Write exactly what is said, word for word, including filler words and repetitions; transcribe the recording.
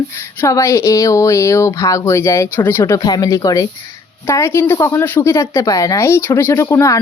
সবাই এ ও এ ও ভাগ হয়ে যায়, ছোট ছোট ফ্যামিলি করে, তারা কিন্তু কখনো সুখী থাকতে পারে না। এই ছোট ছোট কোনো।